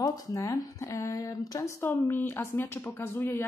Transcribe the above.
Często mi, a z mieczy pokazuje,